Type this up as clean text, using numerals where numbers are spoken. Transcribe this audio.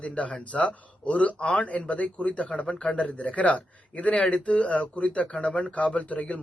ஹன்சா ஒரு ஆண் என்பதை குறித்த கணவன் கண்டறிந்திருக்கிறார். இதனை அடுத்து குறித்த கணவன் காவல்துறையில்